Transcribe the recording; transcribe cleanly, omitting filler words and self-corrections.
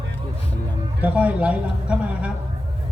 ค่อยๆไหลหลังเข้ามาครับ